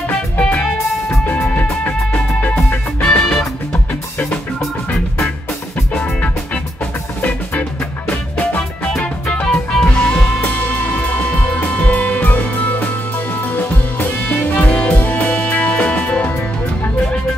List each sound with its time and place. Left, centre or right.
0.1 s music: left
3.0 s music: centre
5.9 s music: left
11.5 s music: left